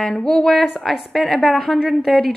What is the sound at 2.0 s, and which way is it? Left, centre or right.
Speech, centre.